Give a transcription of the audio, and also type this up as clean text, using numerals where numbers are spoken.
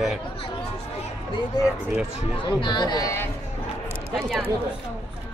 Arrivederci. Italiano.